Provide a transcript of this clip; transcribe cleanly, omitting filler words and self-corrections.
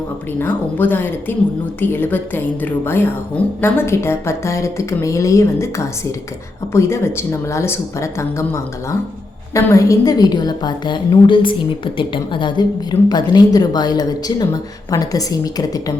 அப்படின்னா 9,375 ரூபாய் ஆகும். நம்மக்கிட்ட 10,000க்கு மேலேயே வந்து காசு இருக்குது. அப்போ இதை வச்சு நம்மளால் சூப்பராக தங்கம் வாங்கலாம். நம்ம இந்த வீடியோவில் பார்த்த நூடுல்ஸ் சேமிப்பு திட்டம், அதாவது வெறும் 15 ரூபாயில் வச்சு நம்ம பணத்தை சேமிக்கிற திட்டம்.